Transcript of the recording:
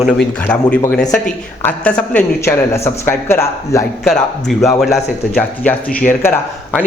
नवीन घडामोडी बघण्यासाठी आत्ताच आपल्या न्यूज चॅनलला सबस्क्राईब करा, लाईक करा, व्हिडिओ आवडला असेल तर जास्तीत जास्त शेअर करा आणि.